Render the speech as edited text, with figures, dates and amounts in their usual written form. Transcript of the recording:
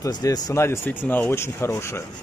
Здесь цена действительно очень хорошая.